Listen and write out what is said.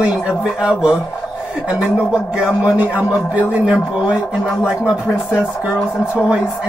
Every hour. And they know I got money, I'm a billionaire boy, and I like my princess girls and toys.